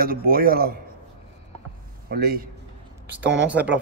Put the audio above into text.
Do boi, olha lá. Olha aí. O pistão não sai pra